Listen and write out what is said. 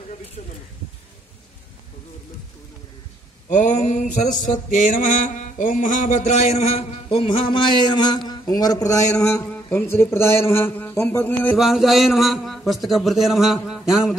ఓం సరస్వత్యై నమః. ఓం మహాభద్రాయ నమః. ఓం మహామాయే నమః. ఓం వరప్రదాయ నమః. ఓం శ్రీప్రదాయ నమః. ఓం పద్మనివానుజాయ నమః. పుస్తకభృతే నమః. జ్ఞానముద్ర.